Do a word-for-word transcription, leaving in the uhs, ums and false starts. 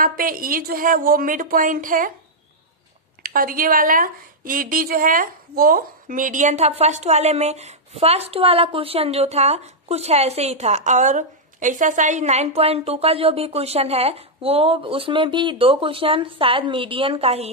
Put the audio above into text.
पे ई जो है वो मिड पॉइंट है और ये वाला ई डी जो है वो मीडियन था फर्स्ट वाले में। फर्स्ट वाला क्वेश्चन जो था कुछ ऐसे ही था और exercise nine point two का जो भी क्वेश्चन है वो उसमें भी दो क्वेश्चन शायद मीडियन का ही।